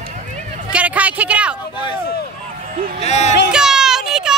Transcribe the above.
Get it, Kai, kick it out. Go, Nico!